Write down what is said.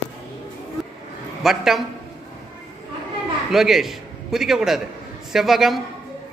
வட்டம். லோகேஷ் குதிக்கக்கூடாது. செவ்வகம்.